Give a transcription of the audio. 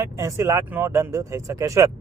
80 લાખનો દંડ થઈ શકે છે.